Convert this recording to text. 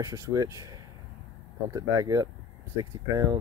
Pressure switch, pumped it back up, 60 pounds.